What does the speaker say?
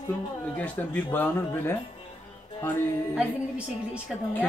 Gerçekten bir bayanın böyle hani azimli bir şekilde iş kadını.